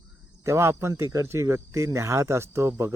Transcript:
तेव्हा आपण तिकडची व्यक्ती न्याहाळत असतो, बघत.